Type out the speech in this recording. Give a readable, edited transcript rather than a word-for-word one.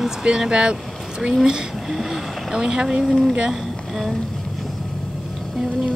It's been about 3 minutes, and we haven't even got. We haven't even.